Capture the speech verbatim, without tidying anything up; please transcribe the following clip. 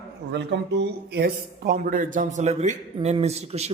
Welcome to S Competitive Exams Library. నేను మీ శ్రీ కృషి.